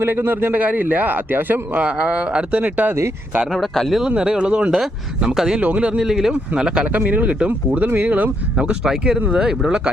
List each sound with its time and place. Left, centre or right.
0.0 s a man's voice: right
1.8 s speech: centre
3.5 s speech: centre
4.1 s speech: centre
5.5 s speech: right
6.0 s speech: centre
7.9 s speech: right
8.5 s speech: centre